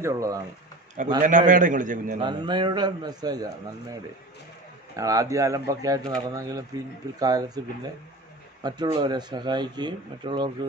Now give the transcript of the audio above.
ഉള്ളതാണ്. കുഞ്ഞന്നമ്മയുടെ വിളിച്ചേ. കുഞ്ഞന്നമ്മ നന്മയുടെ മെസ്സേജാണ്, നന്മയുടെ. ഞങ്ങൾ ആദ്യം അലമ്പൊക്കെ ആയിട്ട് നടന്നെങ്കിലും പിൽക്കാലത്ത് പിന്നെ മറ്റുള്ളവരെ സഹായിക്കുകയും മറ്റുള്ളവർക്ക്.